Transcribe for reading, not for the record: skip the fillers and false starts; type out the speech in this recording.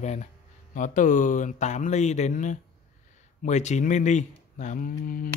Về này. Nó từ 8 ly đến 19 mm. 8.